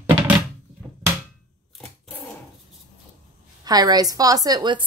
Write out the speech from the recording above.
High-rise faucet with